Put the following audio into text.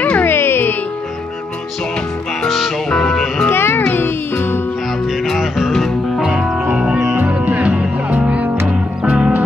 Gary! Burden runs off my shoulder. Gary! How can I hurt when holding you?